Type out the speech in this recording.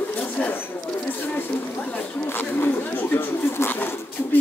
Я стараюсь не покупать, просто, ну, что ты купишь? Купи.